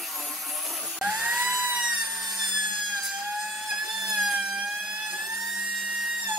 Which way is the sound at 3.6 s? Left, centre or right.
Centre.